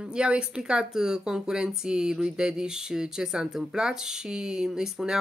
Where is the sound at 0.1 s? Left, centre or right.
Right.